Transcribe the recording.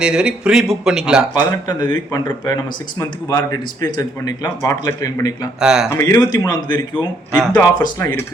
தேதி வரைக்கும் pre book பண்ணிக்கலாம். 18ஆம் தேதி வரைக்கும் பண்றப்ப நம்ம 6 மந்த்துக்கு warranty, display change பண்ணிக்கலாம், வாட்டர்ல க்ளீன் பண்ணிக்கலாம். நம்ம 23ஆம் தேதி வரைக்கும் இந்த ஆஃபர்ஸ்லாம் இருக்கு.